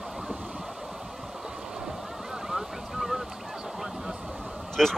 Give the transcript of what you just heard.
Just